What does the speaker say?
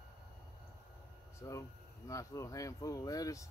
So, nice little handful of lettuce.